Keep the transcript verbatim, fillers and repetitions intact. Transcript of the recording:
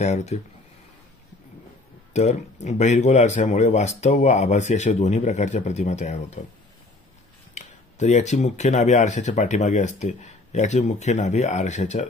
तयार होते. तर बहिर्गोल आरशामुळे वास्तव व आभासी अशा दोन्ही प्रकारच्या प्रतिमा तयार होतात. तर याची मुख्य नाभी आरशाच्या पाठीमागे असते, याची मुख्य नाभी आरशाच्या.